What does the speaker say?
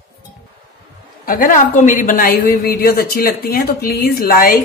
अगर आपको मेरी बनाई हुई वीडियोस अच्छी लगती हैं तो प्लीज लाइक,